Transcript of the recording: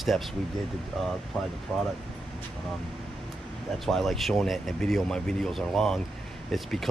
Steps we did to apply the product. That's why I like showing that in the video. My videos are long. It's because